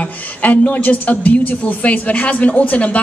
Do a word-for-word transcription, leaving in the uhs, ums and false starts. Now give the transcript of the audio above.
And not just a beautiful face, but has been also an ambassador.